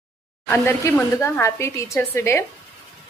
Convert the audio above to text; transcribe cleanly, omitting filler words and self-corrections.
అందరికీ ముందుగా happy teachers day.